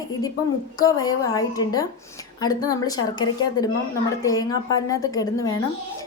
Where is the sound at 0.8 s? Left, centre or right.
Centre.